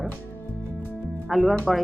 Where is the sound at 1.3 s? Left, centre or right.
Centre.